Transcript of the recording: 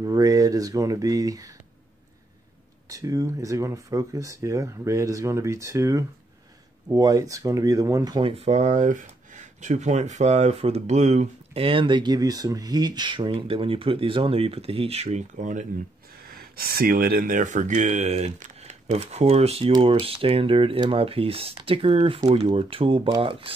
Red is going to be 2. Is it going to focus? Yeah, red is going to be 2. White's going to be the 1.5, 2.5 for the blue. And they give you some heat shrink that when you put these on there, you put the heat shrink on it and seal it in there for good. Of course, your standard MIP sticker for your toolbox.